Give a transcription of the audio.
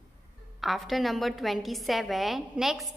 After number 27, next.